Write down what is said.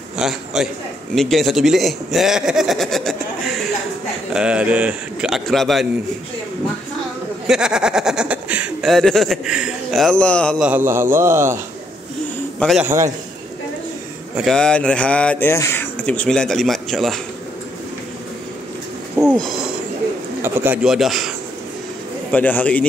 Ha, oi, ni geng satu bilik eh. Ada keakraban. Aduh. Allah, Allah, Allah, Allah. Makan je, makan. Makan, rehat ya. Nanti pukul 9 taklimat insya-Allah. Apakah juadah pada hari ini?